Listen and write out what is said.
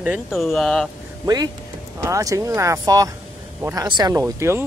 Đến từ Mỹ, đó chính là Ford, một hãng xe nổi tiếng.